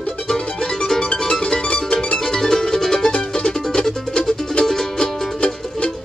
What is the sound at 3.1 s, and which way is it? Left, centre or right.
Music, left.